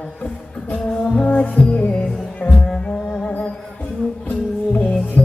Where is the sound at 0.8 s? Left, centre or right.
Left.